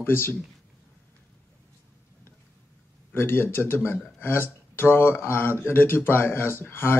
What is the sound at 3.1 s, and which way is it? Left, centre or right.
A man's voice, left.